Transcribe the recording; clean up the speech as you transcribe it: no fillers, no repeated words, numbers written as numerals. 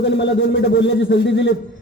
मला 2 मिनिटं बोलण्याची संधी दिली.